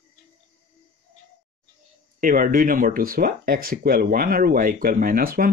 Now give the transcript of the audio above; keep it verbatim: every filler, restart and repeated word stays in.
এইবাৰ দুই নম্বৰটো চোৱা, x equal one আৰু Y equal minus one.